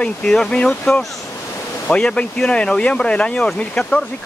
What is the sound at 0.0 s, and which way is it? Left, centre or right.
Speech, centre.